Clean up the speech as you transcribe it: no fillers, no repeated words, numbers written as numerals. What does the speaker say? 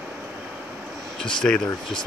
Just stay there. Just